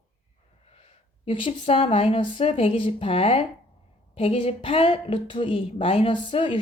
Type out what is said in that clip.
64 마이너스 128, 128 루트 2 마이너스.